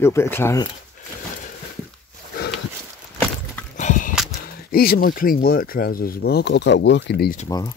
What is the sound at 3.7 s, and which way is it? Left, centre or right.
Horse, left.